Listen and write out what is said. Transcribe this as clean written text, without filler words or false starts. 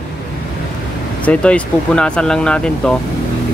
So ito is pupunasan lang natin to.